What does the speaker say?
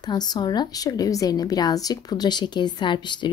Sonra şöyle üzerine birazcık pudra şekeri serpiştiriyorum.